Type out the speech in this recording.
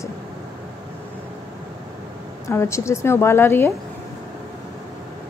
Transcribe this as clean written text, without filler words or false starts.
अब अच्छी तरह इसमें उबाल आ रही है।